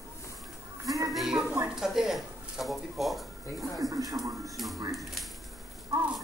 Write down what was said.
Cadê? Cadê? Acabou a pipoca. Tem em casa. Está me chamando de Sr. Grady? Oh,